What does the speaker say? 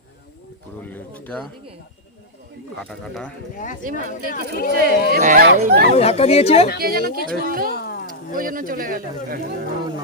পুরো লেজটা কাটা কাটা। ধাক্কা দিয়েছে। কে যেন কি ছুড়লো, ওই জন্য চলে গেল।